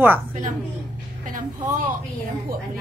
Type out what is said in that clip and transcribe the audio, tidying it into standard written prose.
ໄປນຳພໍ່ ໄປນຳຜົວ.